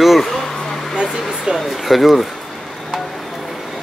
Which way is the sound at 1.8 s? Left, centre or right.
Centre.